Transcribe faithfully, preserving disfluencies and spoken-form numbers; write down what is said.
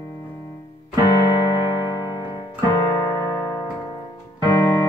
(no speech)